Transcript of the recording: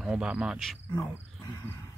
Hold that much. No.